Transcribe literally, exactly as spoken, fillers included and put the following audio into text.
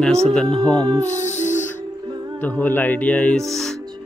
Snehasadan Homes, the whole idea is.